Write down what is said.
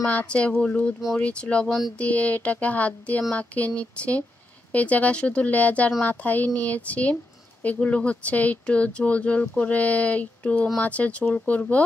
মাছে হলুদ, মরিচ, লবণ দিয়ে এটাকে হাত দিয়ে মাখিয়ে নিচ্ছি। এই জায়গায় শুধু লেজ আর মাথাই নিয়েছি। এগুলো হচ্ছে একটু ঝোল ঝোল করে একটু মাছের ঝোল করব।